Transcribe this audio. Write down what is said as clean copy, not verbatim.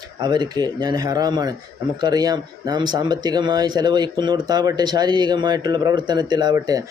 അവർക്ക് ഞാൻ ഹറാമാണ്. നമുക്കറിയാം, നാം സാമ്പത്തികമായി ചെലവഴിക്കുന്നിടത്താവട്ടെ ശാരീരികമായിട്ടുള്ള പ്രവർത്തനത്തിലാവട്ടെ.